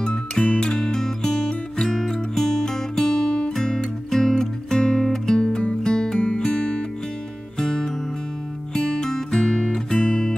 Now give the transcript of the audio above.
(no speech)